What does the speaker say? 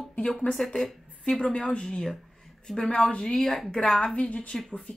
E eu comecei a ter fibromialgia. Fibromialgia grave, de tipo,